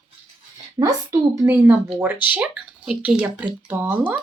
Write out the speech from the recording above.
Наступний наборчик, який я придбала.